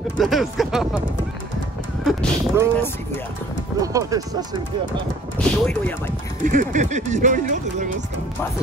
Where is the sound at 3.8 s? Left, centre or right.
Centre.